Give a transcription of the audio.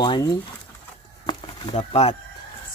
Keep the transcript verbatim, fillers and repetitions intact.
One, the pot.